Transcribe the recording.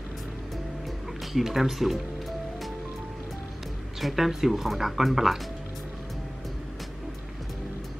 ครีมแต้มสิว ใช้แต้มสิวของ Dragon Blood